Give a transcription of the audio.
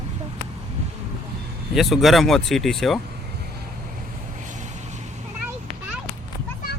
યસુ, ગરમ હોત સીટી છે હો.